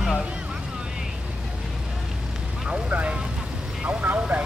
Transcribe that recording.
Ấu đây, ấu nấu đây.